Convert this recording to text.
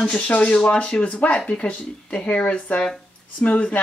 To show you while she was wet, because the hair is smooth now.